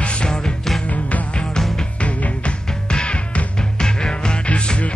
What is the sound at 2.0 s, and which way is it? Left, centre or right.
Music, left.